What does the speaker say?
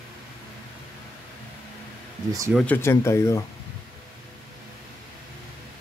1882.